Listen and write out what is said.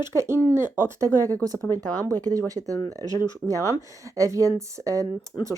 Troszkę inny od tego, jak ja go zapamiętałam, bo ja kiedyś właśnie ten żel już miałam, więc no cóż.